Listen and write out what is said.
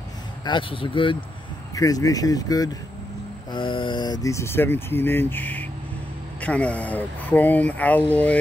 Axles are good. Transmission is good. These are 17-inch kind of chrome alloy.